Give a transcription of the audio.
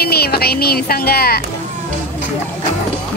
Ini pakai ini bisa nggak?